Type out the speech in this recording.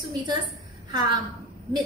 2 meters, mid.